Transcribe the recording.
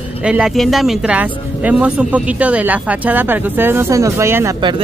En la tienda mientras vemos un poquito de la fachada para que ustedes no se nos vayan a perder.